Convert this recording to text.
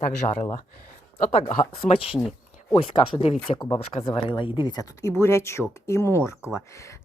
Так жарила. Отак смачні. Ось кашу, дивіться, яку бабушка заварила її. Дивіться, тут і бурячок, і морква.